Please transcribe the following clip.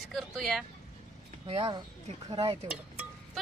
करतो या. या ते खरं आहे तेवढं.